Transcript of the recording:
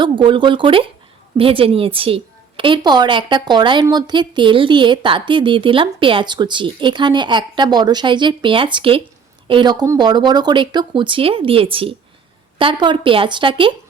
গোল গোল করে ভেজে নিয়েছি। এরপর একটা কড়াইয়ের মধ্যে তেল দিয়ে তাতে দিয়ে দিলাম পেঁয়াজ কুচি। এখানে একটা বড় সাইজের পেঁয়াজকে এইরকম বড় বড় করে একটু কুচিয়ে দিয়েছি। তারপর পেঁয়াজটাকে